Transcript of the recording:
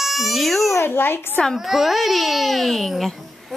You would like some pudding.